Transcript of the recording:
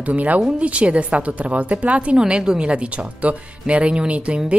2011 ed è stato tre volte platino nel 2018. Nel Regno Unito invece